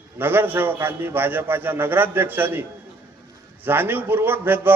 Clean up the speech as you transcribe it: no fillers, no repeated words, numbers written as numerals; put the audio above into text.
नगरसेवकांनी, भाजपाच्या नगराध्यक्षांनी जाणीवपूर्वक भेदभाव.